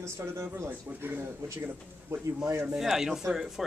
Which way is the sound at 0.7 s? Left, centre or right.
Right.